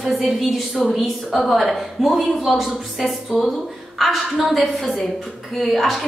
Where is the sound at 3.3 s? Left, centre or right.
Centre.